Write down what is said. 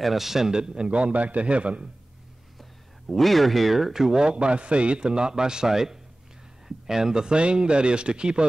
And ascended and gone back to heaven. We are here to walk by faith and not by sight. And the thing that is to keep us